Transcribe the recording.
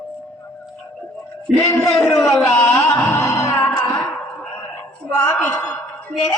ಇಂದು ಇರುವುದಲ್ಲ. ಸ್ವಾಮಿ.